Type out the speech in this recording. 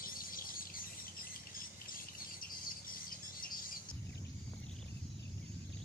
(no speech)